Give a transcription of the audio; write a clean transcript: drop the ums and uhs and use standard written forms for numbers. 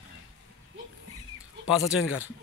پاسا چینج کر۔